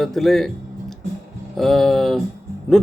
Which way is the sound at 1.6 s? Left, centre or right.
Centre.